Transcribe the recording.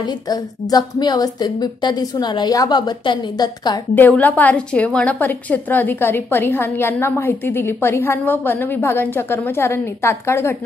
जखमी अवस्थेत बिबट्या दिसून आला. याबाबत त्यांनी तत्काळ देवलापारचे वनपरिक्षेत्र अधिकारी परिहान यांना माहिती दिली. परिहान व वन विभागाच्या कर्मचाऱ्यांनी तात्काळ घटना.